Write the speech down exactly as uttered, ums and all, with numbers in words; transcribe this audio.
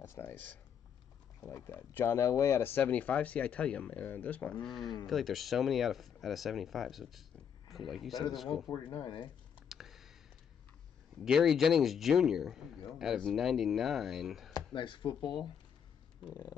That's nice. I like that. John Elway out of seventy-five. See, I tell you, man, there's my, Mm. I feel like there's so many out of out of seventy-five. So it's cool. Like you said, it's cool. Better than one forty-nine, eh? Gary Jennings Junior There you go. out of ninety-nine. Nice football. Yeah.